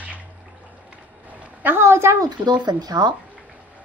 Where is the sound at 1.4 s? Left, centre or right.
Right.